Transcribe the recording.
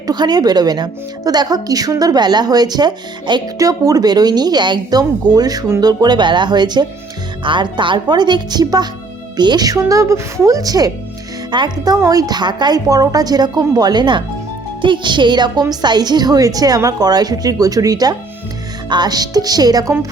একটুখানিও বেরোবে না। তো দেখো কি সুন্দর বেলা হয়েছে, একটুও পুর বেরোয়নি, একদম গোল সুন্দর করে বেলা হয়েছে। আর তারপরে দেখছি বাহ, বেশ সুন্দর ফুলছে, একদম ওই ঢাকাই পরোটা যেরকম বলে না, ঠিক সেই রকম সাইজের হয়েছে আমার কড়াইশুঁটির কচুরিটা। আর ঠিক সেই রকম।